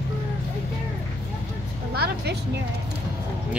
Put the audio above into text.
A lot of fish near it.